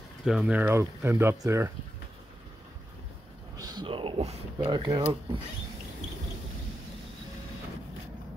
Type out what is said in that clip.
Down there, I'll end up there. So, back out.